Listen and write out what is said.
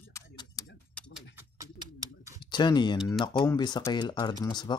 ثانيا نقوم بسقي الأرض مسبقا.